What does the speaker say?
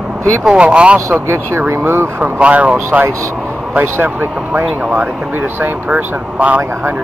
People will also get you removed from viral sites by simply complaining a lot. It can be the same person filing 100